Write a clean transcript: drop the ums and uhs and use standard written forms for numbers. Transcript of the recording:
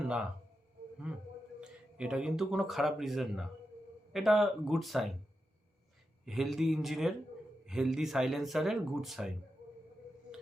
না। এটা কিন্তু কোনো খারাপ রিজন না, এটা good sign, healthy ইঞ্জিনের, হেলদি সাইলেন্সারের গুড সাইন।